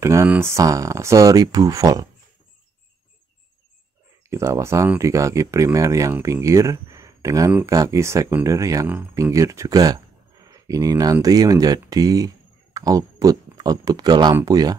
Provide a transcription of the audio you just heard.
dengan 1000 volt. Kita pasang di kaki primer yang pinggir dengan kaki sekunder yang pinggir juga. Ini nanti menjadi output ke lampu ya.